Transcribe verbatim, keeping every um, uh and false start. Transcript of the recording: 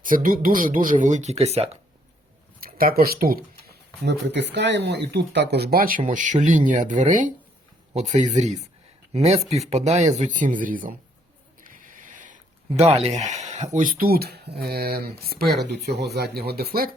Це дуже-дуже великий косяк. Також тут ми притискаємо і тут також бачимо, що лінія дверей, оцей зріз, не співпадає з оцим зрізом. Далі, ось тут е, спереду цього заднього дефлектора.